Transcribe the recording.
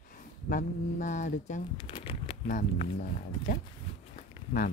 まんまるちゃん、まんまるちゃん、まん。